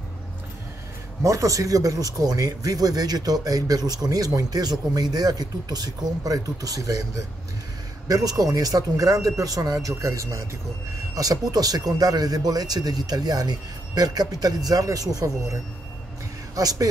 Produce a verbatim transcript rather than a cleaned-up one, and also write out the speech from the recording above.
Morto Silvio Berlusconi, vivo e vegeto è il berlusconismo, inteso come idea che tutto si compra e tutto si vende. Berlusconi è stato un grande personaggio carismatico, ha saputo assecondare le debolezze degli italiani per capitalizzarle a suo favore. Ha speso